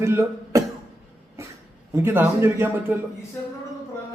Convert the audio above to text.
ഇല്ലോ, എനിക്ക് നാമം ജപിക്കാൻ പറ്റുമല്ലോ. ഈശ്വരനോടൊന്ന്.